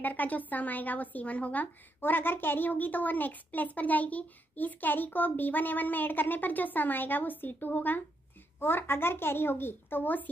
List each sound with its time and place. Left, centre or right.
0.0 s a woman's voice: left